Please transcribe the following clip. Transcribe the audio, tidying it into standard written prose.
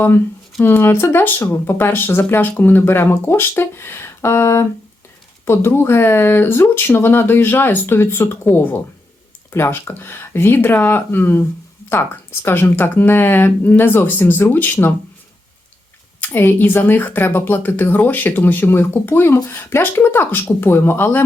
Це дешево. По-перше, за пляшку ми не беремо кошти. По-друге, зручно, вона доїжджає 100% пляшка. Відра, так, скажімо так, не зовсім зручно. І за них треба платити гроші, тому що ми їх купуємо. Пляшки ми також купуємо, але